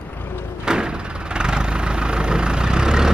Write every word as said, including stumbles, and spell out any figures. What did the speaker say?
(no speech)